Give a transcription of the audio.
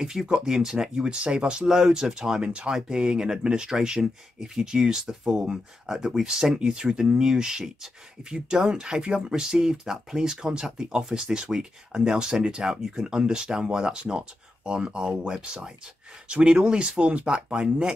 If you've got the internet, you would save us loads of time in typing and administration if you'd use the form that we've sent you through the Newssheet. If you haven't received that, please contact the office this week and they'll send it out. You can understand why that's not on our website. So we need all these forms back by next